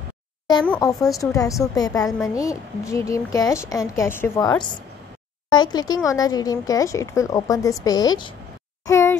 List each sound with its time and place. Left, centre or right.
0.7 s speech: centre
1.3 s a child's voice: centre